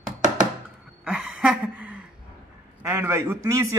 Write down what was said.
And भाई उतनी सी।